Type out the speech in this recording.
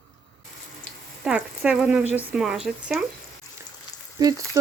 Так, це воно вже смажиться.